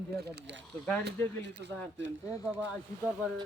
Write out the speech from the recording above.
তো গাড়ি দিয়ে গেলি তো যাহারতেন। এ বাবা আইসি দরবারে।